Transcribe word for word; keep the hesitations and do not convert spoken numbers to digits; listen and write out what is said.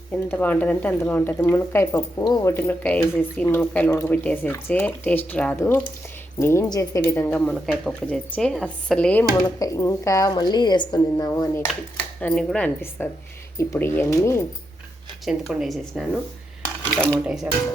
ఎంత బాగుంటుంది అంటే అంత బాగుంటుంది. మునక్కాయ పప్పు ఒట్టిమిరపకాయ వేసేసి మునక్కాయలు ఉడకబెట్టేసేస్తే టేస్ట్ రాదు. నేను చేసే విధంగా మునక్కాయ పప్పు చేస్తే అస్సలే మునక్కాయ ఇంకా మళ్ళీ చేసుకొని తిందాము అనేసి అని కూడా అనిపిస్తుంది. ఇప్పుడు ఇవన్నీ చింతపండు వేసేసినాను, టమోటా వేసేస్తాను.